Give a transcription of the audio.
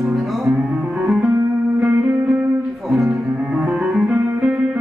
Menor, que volta aqui.